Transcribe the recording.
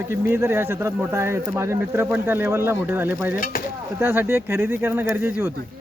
की मी जर या क्षेत्रात मोठा आहे तर माझे मित्र पण त्या लेवलला मोठे झाले पाहिजे, तर त्यासाठी एक खरेदी करणं गरजेची होती.